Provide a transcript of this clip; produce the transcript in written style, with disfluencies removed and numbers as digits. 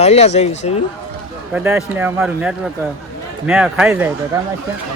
હાલ્યા જઈએ છે. કદાચ ને અમારું નેટવર્ક મેં ખાઈ જાય તો કામ છે.